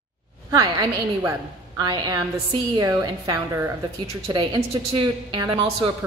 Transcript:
Hi, I'm Amy Webb. I am the CEO and founder of the Future Today Institute, and I'm also a